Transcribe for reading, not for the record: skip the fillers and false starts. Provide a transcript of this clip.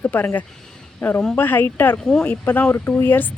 பாருங்கள், ரொம்ப ஹைட்டாக இருக்கும். இப்போ தான் ஒரு 2 இயர்ஸ்.